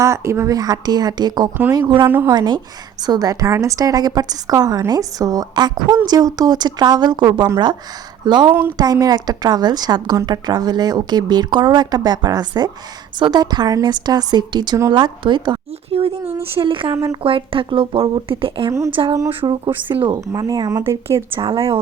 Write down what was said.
এভাবে হাঁটিয়ে হাঁটিয়ে কখনোই ঘোরানো হয় নাই। সো that হার্নেসটা এর আগে পারচেস করা হয় নাই। সো এখন যেহেতু হচ্ছে ট্রাভেল করব আমরা, লং টাইমের একটা ট্রাভেল, 7 ঘন্টার ট্রাভেলে ওকে বের করারও একটা ব্যাপার আছে। সো that হার্নেসটা সেফটির জন্য লাগতোই। তো ইকরি ওই দিন initially calm and quite থাকলেও পরবর্তীতে এমন জ্বালানো শুরু করছিল, মানে আমাদেরকে জ্বালায়।